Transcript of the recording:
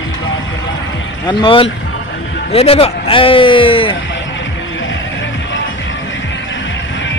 अनमोल ये देखो।